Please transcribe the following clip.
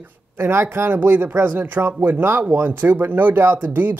And I kind of believe that President Trump would not want to, but no doubt the deep